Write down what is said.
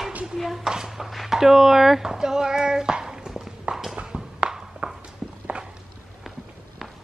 Door. Door.